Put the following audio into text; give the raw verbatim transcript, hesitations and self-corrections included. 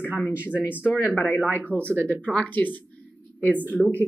Coming, she's an historian, but I like also that the practice is looking.